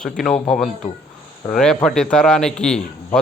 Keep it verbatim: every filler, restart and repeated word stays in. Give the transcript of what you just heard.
సుఖినో భవంతు. రేపటి తరానికి.